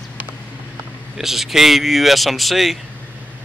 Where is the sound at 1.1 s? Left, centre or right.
Centre.